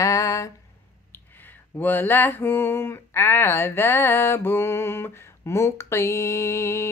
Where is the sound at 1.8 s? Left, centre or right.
Left.